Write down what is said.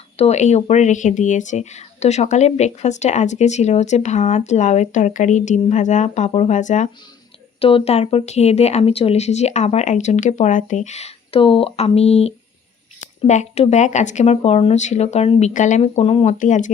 তো এই ওপরে রেখে দিয়েছে। তো সকালের ব্রেকফাস্টে আজকে ছিল হচ্ছে ভাত, লাউয়ের তরকারি, ডিম ভাজা, পাঁপড় ভাজা। তো তারপর খেয়ে দিয়ে আমি চলে এসেছি আবার একজনকে পড়াতে। তো আমি back to back আজকে আমার পড়ানো ছিল, কারণ বিকালে আমি কোনো মতেই আজকে।